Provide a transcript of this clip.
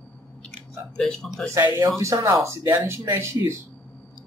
Tá, teste fantasma. Isso aí é opcional. Se der, a gente mexe isso.